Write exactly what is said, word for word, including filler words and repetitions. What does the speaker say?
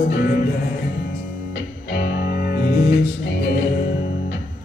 Paradise. Yes, she does.